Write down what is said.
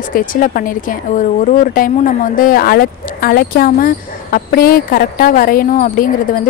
ஸ்கெட்சில் பண்ணியிருக்கேன். ஒரு ஒரு டைமும் நம்ம வந்து அழைக்காமல் அப்படியே கரெக்டாக வரையணும் அப்படிங்கிறது வந்து.